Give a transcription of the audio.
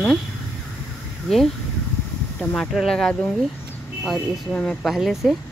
मैं ये टमाटर लगा दूंगी और इसमें मैं पहले से।